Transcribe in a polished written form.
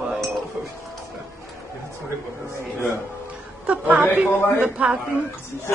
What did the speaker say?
Yeah. The popping, the popping.